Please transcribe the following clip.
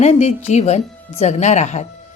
आनंदित जीवन जगणार आहात.